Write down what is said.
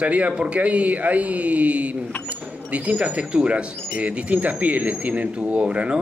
Porque hay distintas texturas, distintas pieles tienen tu obra, ¿no?